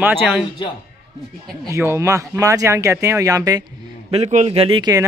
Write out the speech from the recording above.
माचियांग यो माचियांग कहते हैं। और यहाँ पे बिल्कुल गली के ना।